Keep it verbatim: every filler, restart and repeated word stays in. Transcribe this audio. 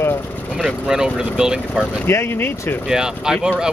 Uh, I'm gonna run over to the building department. Yeah, you need to. Yeah, I've already,